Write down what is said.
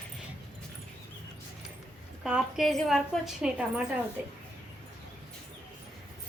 ఒక half KG వరకు వచ్చినాయి టమాటా అవుతాయి.